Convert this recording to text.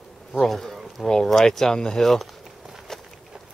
Roll right down the hill.